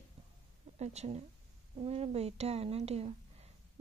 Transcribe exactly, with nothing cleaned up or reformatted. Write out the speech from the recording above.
अच्छा नहीं, मेरा बेटा है ना डियर।